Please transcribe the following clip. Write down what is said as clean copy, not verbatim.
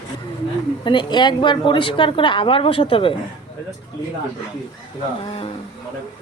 মানে একবার পরিষ্কার করে আবার বসাতে হবে। হ্যাঁ।